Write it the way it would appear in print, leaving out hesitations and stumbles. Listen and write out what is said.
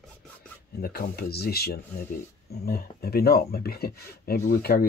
In the composition, maybe not. Maybe we carry